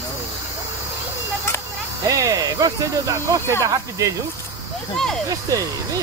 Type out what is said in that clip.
É, gostei da rapidez, viu? Pois é. Gostei.